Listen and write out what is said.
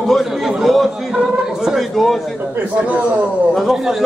2012, nós vamos fazer.